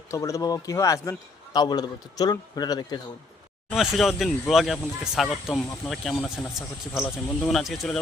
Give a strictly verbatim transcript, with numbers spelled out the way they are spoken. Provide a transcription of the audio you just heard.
তো বলে দেবো, কীভাবে আসবেন তাও বলে দেবো। তো চলুন, ভিডিওটা দেখতে থাকুন। আমার সুজাউদ্দিন ব্লগে আপনাদেরকে স্বাগতম। আপনারা কেমন আছেন? আশা করছি ভালো আছেন। বন্ধুগণ, আজকে চলে যাব।